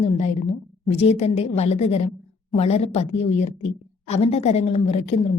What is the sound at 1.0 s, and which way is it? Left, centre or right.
Speech, centre.